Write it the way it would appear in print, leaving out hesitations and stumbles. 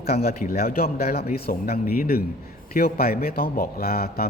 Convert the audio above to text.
กังกฐินแล้วย่อมได้รับอานิสงส์ดังนี้ 1 เที่ยวไปไม่ต้องบอกลาตาม